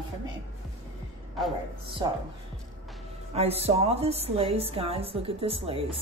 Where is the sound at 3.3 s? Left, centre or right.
Centre.